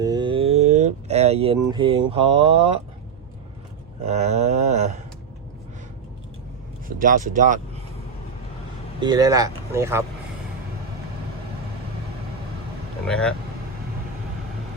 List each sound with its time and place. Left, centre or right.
0.0 s a sound: centre
4.0 s speech: centre
6.8 s speech: right
9.0 s speech: centre
13.1 s speech: centre